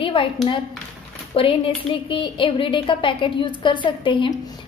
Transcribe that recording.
Whitener और ये Nestle की एवरीडे का पैकेट यूज़ कर सकते हैं।